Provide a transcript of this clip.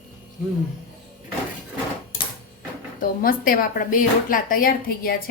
તો મસ્ત એવા આપણા બે રોટલા તૈયાર થઈ ગયા છે.